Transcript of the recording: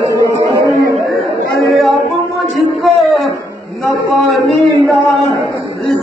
अरे अब मुझको न पानी ना।